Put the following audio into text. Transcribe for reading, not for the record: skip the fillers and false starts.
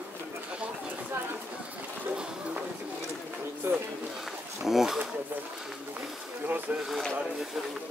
О.